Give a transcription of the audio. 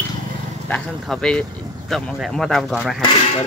रासन थपे एकदम। म त अब घरमा खान्छु।